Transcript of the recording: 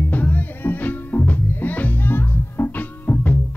Oh yeah. And